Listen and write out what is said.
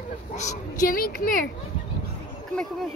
Jimmy, come here. Come here, come here.